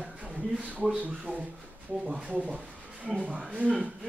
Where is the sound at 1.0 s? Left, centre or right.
Right.